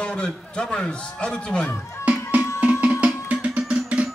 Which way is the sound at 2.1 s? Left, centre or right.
Centre.